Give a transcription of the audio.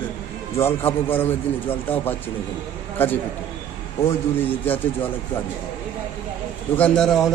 জল খাবো গরমের দিনে, জলটাও পাচ্ছি না এখানে কাছে পিঠে, ওই দূরে যেতে হচ্ছে জল একটু আনতে। দোকানদাররা।